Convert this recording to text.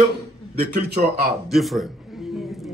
The culture are different.